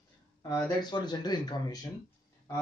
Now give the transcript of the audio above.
That's for general information.